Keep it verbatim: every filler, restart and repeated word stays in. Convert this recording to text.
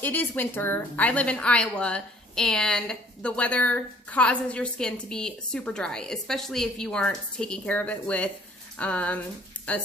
It is winter. I live in Iowa, and the weather causes your skin to be super dry, especially if you aren't taking care of it with um, a